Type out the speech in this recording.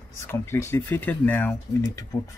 It's completely fitted. Now we need to put